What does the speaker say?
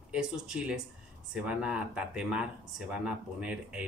Estos chiles se van a tatemar, se van a poner a